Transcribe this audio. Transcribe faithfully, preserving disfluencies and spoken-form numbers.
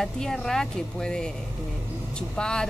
Tierra que puede eh, chupar.